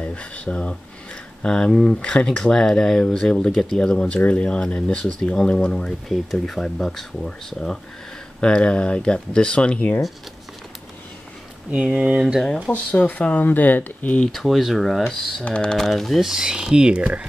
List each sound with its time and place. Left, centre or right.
0.0 s speech: left
1.7 s speech: centre
2.0 s speech: centre
11.7 s speech: right
12.7 s speech: left
14.2 s speech: centre
15.4 s speech: centre